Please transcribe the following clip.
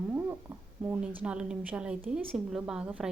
3 నుంచి 4 నిమిషాలు అయితే సిమ్లో బాగా ఫ్రై.